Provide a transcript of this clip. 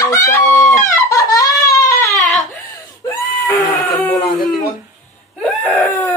हाँ, चल बोल, हाँ, जल्दी बोल।